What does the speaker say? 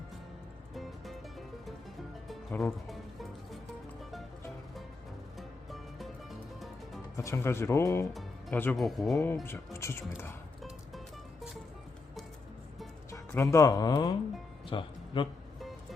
가로로 마찬가지로 마주보고 붙여줍니다. 자, 그런 다음 자, 이렇게.